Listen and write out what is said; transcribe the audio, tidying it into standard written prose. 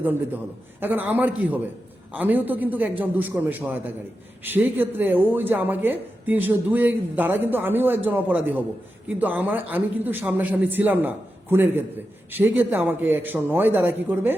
দণ্ডিত হলো। এখন আমার কি হবে? আমিও তো কিন্তু একজন দুষ্কর্মের সহায়তাকারী। সেই ক্ষেত্রে ওই যে আমাকে 302 দ্বারা কিন্তু আমিও একজন অপরাধী হব, কিন্তু আমি কিন্তু সামনাসামনি ছিলাম না খুনের ক্ষেত্রে। সেই ক্ষেত্রে আমাকে 109 দ্বারা কি করবে?